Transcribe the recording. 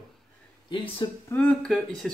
Il se peut que... Il s'est